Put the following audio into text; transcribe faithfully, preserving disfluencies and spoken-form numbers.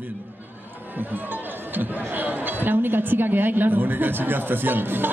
Bien. La única chica que hay, claro. La única chica especial.